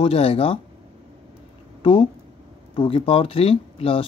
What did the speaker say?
हो जाएगा 2 2 की पावर 3 प्लस।